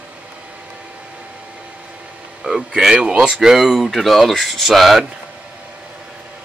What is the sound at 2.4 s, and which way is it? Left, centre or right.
A man's voice, centre.